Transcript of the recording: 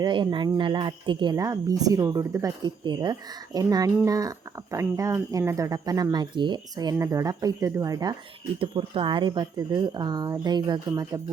ಎನ್ನ ಅಣ್ಣಲ ಅತ್ತಿಗೆಲ BC ರೋಡುಡ್ದು ಬತ್ತಿತ್ತೆರ್. ಎನ್ನ ಅಣ್ಣ ಪಂಡ ಎನ್ನ ದೊಡ್ಡಪ್ಪನ ಮಗೆ. ಸೊ ಎನ್ನ ದೊಡ್ಡಪ್ಪ ಇತ್ತುದು ಆಡ ಈತ್ ಪೊರ್ತು ಆರೇ ಬತ್ತುದು ದೈವಗ್ ಮಾತ.